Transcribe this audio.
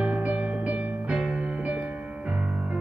(no speech)